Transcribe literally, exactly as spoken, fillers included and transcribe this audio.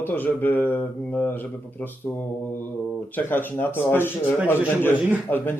To, żeby, żeby po prostu czekać na to, aż, Spędzić- spędzić osiem aż będzie, godzin. aż będzie.